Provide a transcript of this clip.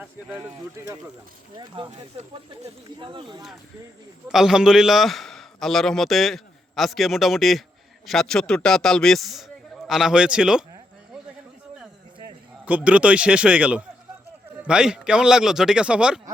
আলহামদুলিল্লাহ, আল্লাহর রহমতে আজকে মোটামুটি 60-70টা তালবীজ আনা হয়েছিল, খুব দ্রুতই শেষ হয়ে গেল। ভাই, কেমন লাগলো ঝটিকা সফর?